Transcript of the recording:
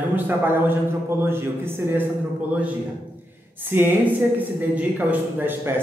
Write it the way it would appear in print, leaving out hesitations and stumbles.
Vamos trabalhar hoje antropologia. O que seria essa antropologia? Ciência que se dedica ao estudo da espécie.